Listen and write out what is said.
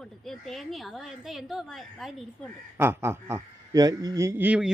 തേങ്ങയോ അതോ എന്തോ വായിലിരിപ്പുണ്ട്. ആ ആ ആ ഈ.